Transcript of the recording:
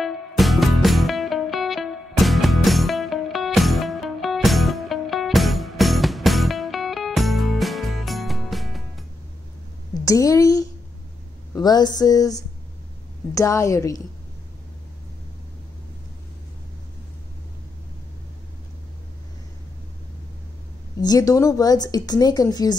Dairy versus diary. ये दोनों words इतने कंफ्यूजिंग।